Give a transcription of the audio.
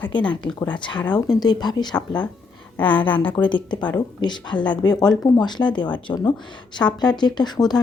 থাকে নারকেল কোড়া ছাড়াও কিন্তু এভাবে শাপলা রান্না করে দেখতে পারো, বেশ ভাল লাগবে। অল্প মশলা দেওয়ার জন্য শাপলার যে একটা সোঁদা।